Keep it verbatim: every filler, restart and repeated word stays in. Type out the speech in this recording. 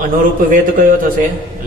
અનુરૂપ વેધ કયો થશે?